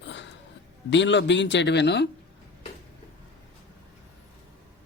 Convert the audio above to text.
దీనిలో బిగించేయటమేను.